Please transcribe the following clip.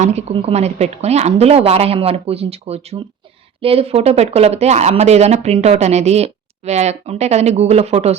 దానికి కుంకుమ అనేది పెట్టుకొని అందులో వారాహి అమ్మవారిని పూజించుకోవచ్చు. లేదు ఫోటో పెట్టుకోలేకపోతే అమ్మది ఏదైనా ప్రింట్అవుట్ అనేది ఉంటాయి కదండి గూగుల్లో ఫొటోస్.